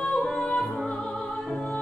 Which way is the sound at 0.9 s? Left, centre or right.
Left.